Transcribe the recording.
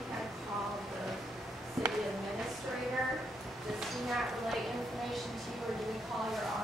Had called the city administrator. Does he not relay information to you, or do we call your